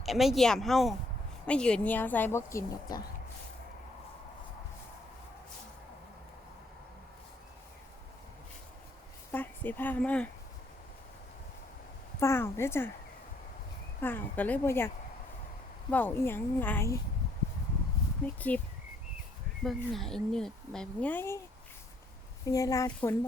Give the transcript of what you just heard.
มาเยี่ยมเฮา มายืนเยี่ยวใส่บ่กินดอกจ้ะ ไป สิพามา ฟ้าวเด้อจ้ะ ฟ้าวก็เลยบ่อยากเว้าอิหยังหลายในคลิป เบิ่งหญ้าเอ็นยืดใบบักใหญ่ แม่ใหญ่ลาดขน